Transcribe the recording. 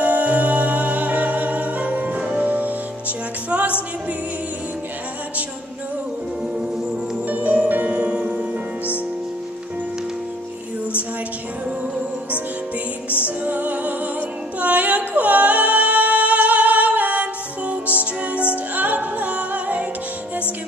Jack Frost nipping at your nose. Yuletide carols being sung by a choir and folks dressed up like Eskimos.